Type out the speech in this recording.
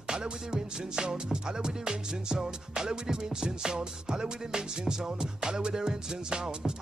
Holla with the rinsing sound, holla with the rinsing sound, holla with the rinsing sound, holla with the mincing sound, holla with the rinsing sound.